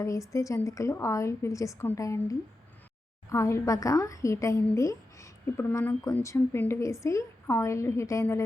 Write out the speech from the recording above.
వేస్తే జంతికలు oil పీల్చేసుకుంటాయండి. Oil బాగా హీట్ అయింది. ఇప్పుడు మనం కొంచెం పిండి వేసి ఆయిల్ హీట్ అయిందో లేదో.